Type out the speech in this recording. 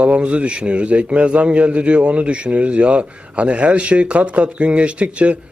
Arabamızı düşünüyoruz. Ekmeğe zam geldi diyor, onu düşünüyoruz. Ya hani her şey kat kat gün geçtikçe.